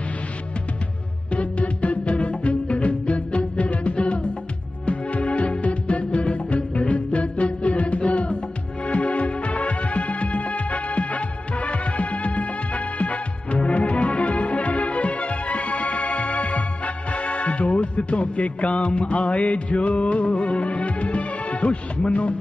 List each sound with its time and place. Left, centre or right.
1.3 s music: left